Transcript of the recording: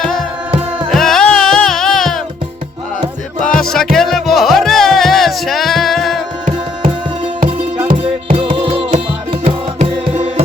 আজ পাশা খেলবো রে শ্যাম। তোমার সনে।